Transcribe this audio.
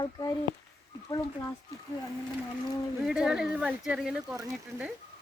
ആൾക്കാർ ഇപ്പോഴും പ്ലാസ്റ്റിക് അങ്ങനത്തെ മാലിന്യങ്ങൾ വീടുകളിൽ വലിച്ചെറിയൽ കുറഞ്ഞിട്ടുണ്ട്.